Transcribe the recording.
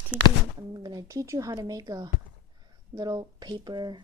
I'm gonna teach you how to make a little paper.